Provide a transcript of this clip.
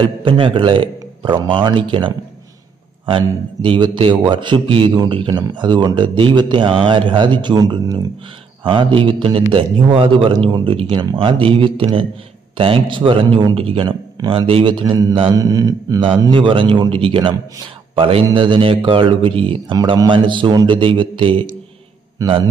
കൽപ്പനകളെ പ്രമാണിക്കണം. ദൈവത്തെ വർഷിപ്പ് ചെയ്തുകൊണ്ടിരിക്കണം. അതുകൊണ്ട് ദൈവത്തെ ആരാധിച്ചുകൊണ്ടിരിക്കണം. ആ ദൈവത്തിന് ധന്യവാദ് പറഞ്ഞുകൊണ്ടിരിക്കണം. ആ ദൈവത്തിന് thanks പറഞ്ഞുകൊണ്ടിരിക്കണം. ആ ദൈവത്തിന് നന്ദി പറഞ്ഞുകൊണ്ടിരിക്കണം. പറയുന്നതിനേക്കാൾ ഉപരി നമ്മുടെ മനസ്സുകൊണ്ട് ദൈവത്തെ നന്ദി.